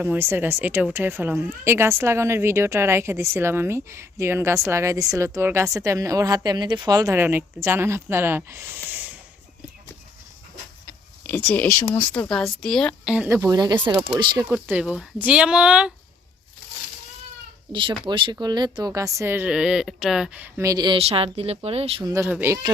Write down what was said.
মরিচের গাছ, এটা উঠাই ফেলাম। এই গাছ লাগানোর ভিডিওটা রাইখে দিছিলাম আমি, রিয়ন গাছ লাগাই দিছিল। তো ওর গাছে তো এমনি, ওর হাতে এমনিতে ফল ধরে অনেক, জানান আপনারা। এই যে এই সমস্ত গাছ দিয়ে বইরা গেছে গা, পরিষ্কার করতে হইব। জি আমা, এসব পরিষ্কার করলে তো গাছের একটা সার দিলে পরে সুন্দর হবে। একটা।